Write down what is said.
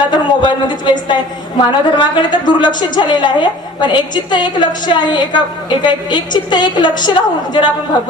तर मोबाईलमध्येच व्यस्त आहे. मानव धर्माकडे तर दुर्लक्षित झालेलं आहे. पण एक चित्त एक लक्ष आणि एका एका एक चित्त एक लक्ष राहून जर आपण भगवत.